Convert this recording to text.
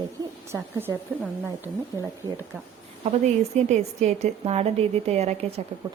ചക്ക ചേർത്ത് നന്നായിട്ടൊന്ന് ഇളക്കിയെടുക്കാം. അപ്പോൾ ഇത് easy and tasty ആയിട്ട് നാടൻ രീതിയിൽ തയ്യാറാക്കിയ ചക്കക്കൂട്ടാൻ.